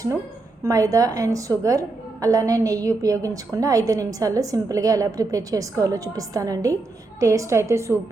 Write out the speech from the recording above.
Maida and sugar అలానే నెయ్యి ఉపయోగించకుండా 5 నిమిషాల్లో సింపుల్గా ఎలా ప్రిపేర్ చేసుకోవాలో చూపిస్తానండి. టేస్ట్ అయితే సూపర్.